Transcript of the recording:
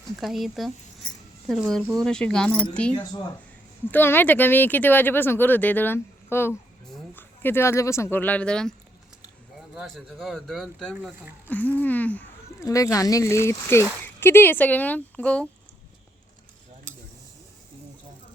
काही इथं तर भरपूर अशी घाण होती. तुम्हाला माहिती आहे का मी किती वाजेपासून करत होते दळण? हो, किती वाजल्यापासून करू लागले दळण? राशनचं गाव दळण टाइम लागतो. लय घाण निघली इतके. किती आहे सगळे मिळून गहू?